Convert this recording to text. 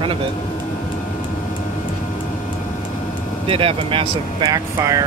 Front of it. Did have a massive backfire.